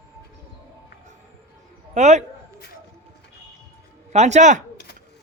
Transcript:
এই শানশাহ।